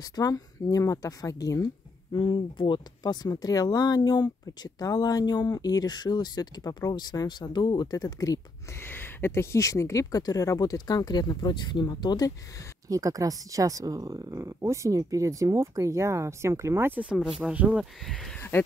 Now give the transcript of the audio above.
Нематофагин. Вот, посмотрела о нем, почитала о нем и решила все-таки попробовать в своем саду вот этот гриб. Это хищный гриб, который работает конкретно против нематоды. И как раз сейчас осенью, перед зимовкой, я всем клематисам разложила.